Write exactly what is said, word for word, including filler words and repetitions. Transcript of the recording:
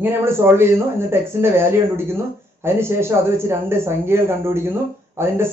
ഇങ്ങനെ നമ്മൾ സോൾവ് ചെയ്യുന്നു. എന്നിട്ട് എക്സിന്റെ വാല്യൂ കണ്ടുപിടിക്കുന്നു. അതിനുശേഷം അത് വെച്ച് രണ്ട് സംഖ്യകൾ കണ്ടുപിടിക്കുന്നു. അതിന്റെ.